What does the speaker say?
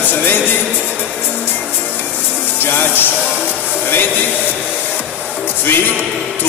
Ready? Judge ready? 3, 2.